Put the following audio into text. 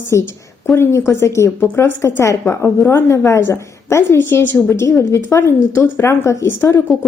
Січ, курені козаків, Покровська церква, оборонна вежа, безліч інших будівель відтворено тут в рамках історико.